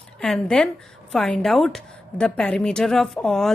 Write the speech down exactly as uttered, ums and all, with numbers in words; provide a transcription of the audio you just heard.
And then find out the perimeter of all.